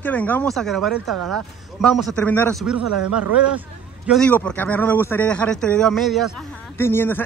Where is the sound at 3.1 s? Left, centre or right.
Centre.